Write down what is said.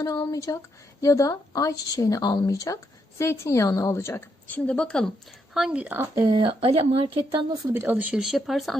Almayacak ya da ayçiçeğini almayacak, zeytinyağını alacak. Şimdi bakalım hangi Ali marketten nasıl bir alışveriş yaparsa.